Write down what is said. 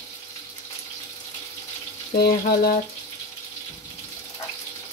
به این حالت.